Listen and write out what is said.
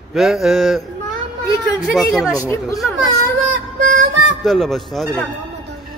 Ve İlk önce neyle başlayayım? Bununla mı başlayayım? Küçüklerle başla, hadi bakalım.